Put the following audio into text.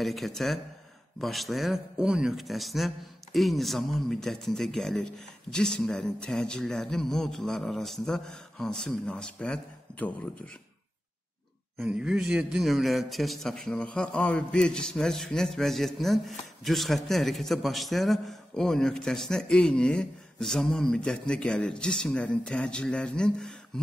Hərəkətə başlayaraq O nöqtəsinə eyni zaman müddətində gəlir. Cisimlərin təcillərinin modulları arasında hansı münasibət doğrudur? Yəni 107 nömrəli test tapşırığına baxaq. A və B cisimləri sükunət vəziyyətindən düz xəttə hərəkətə başlayaraq O nöqtəsinə eyni zaman müddətində gəlir. Cisimlərin təcillərinin